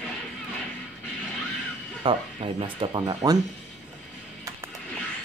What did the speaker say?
Oh, I messed up on that one.